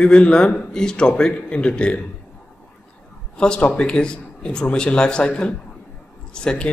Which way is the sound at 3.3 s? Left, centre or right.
Centre.